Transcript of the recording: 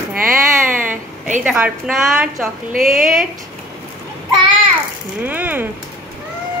হ্যাঁ, এই sharpener, chocolate. হুম।